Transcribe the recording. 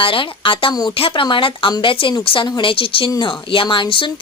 कारण आता मोठ्या प्रमाणात आंब्याचे नुकसान होण्याची चिन्ह या मान्सून.